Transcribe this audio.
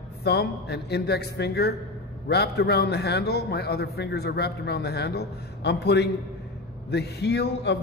Thumb and index finger wrapped around the handle. My other fingers are wrapped around the handle. I'm putting the heel of